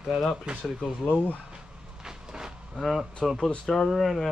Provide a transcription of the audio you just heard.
That up, he said it goes low. So I put a starter in.